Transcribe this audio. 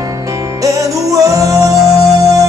And the world.